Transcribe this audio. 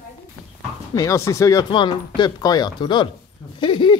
Mi? Azt hiszi, hogy ott van több kaja, tudod?